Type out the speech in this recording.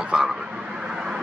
Out of it.